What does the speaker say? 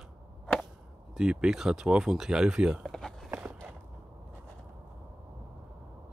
Die BK2 von Kialfia.